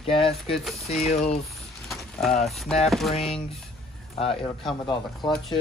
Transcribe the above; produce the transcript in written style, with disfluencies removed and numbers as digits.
Gaskets, seals, snap rings. It'll come with all the clutches.